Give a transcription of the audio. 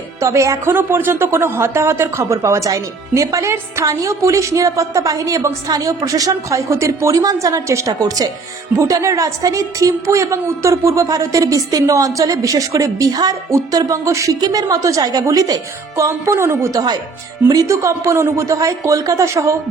তবে এখনো পর্যন্ত কোনো হতাহতের খবর পাওয়া যায়নি। নেপালের স্থানীয় পুলিশ, নিরাপত্তা বাহিনী এবং স্থানীয় প্রশাসন ক্ষয়ক্ষতির পরিমাণ জানার চেষ্টা করছে। ভুটানের রাজধানী থিম্পু এবং উত্তর পূর্ব ভারতের বিস্তীর্ণ অঞ্চলে, বিশেষ করে বিহার, উত্তরবঙ্গ, সিকিমের মতো জায়গাগুলিতে কম্পন অনুভূত হয়। মৃদু কম্পন অনুভূত হয় কলকাতা সহ।